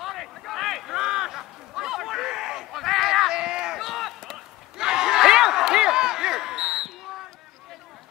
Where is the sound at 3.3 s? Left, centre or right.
Centre.